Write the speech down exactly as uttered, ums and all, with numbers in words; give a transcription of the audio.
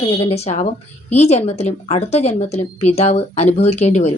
ശാപം ഈ ജന്മത്തിലും അടുത്ത ജന്മത്തിലും പിതാവ് അനുഭവിക്കേണ്ടി വരും.